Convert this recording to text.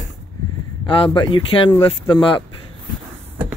But you can lift them up.